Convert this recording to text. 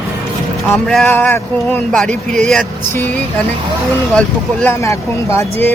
আমরা এখন বাড়ি ফিরে যাচ্ছি, অনেকক্ষণ গল্প করলাম। এখন বাজে